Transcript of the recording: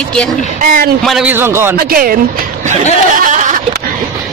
Is Gear. And My name is มังกร Again.